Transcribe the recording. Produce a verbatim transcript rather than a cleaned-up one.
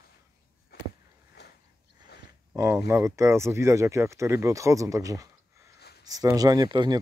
O, nawet teraz widać, jak, jak te ryby odchodzą, także stężenie pewnie.